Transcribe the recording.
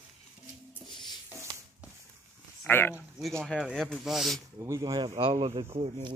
So we gonna have everybody. We gonna have all of the equipment.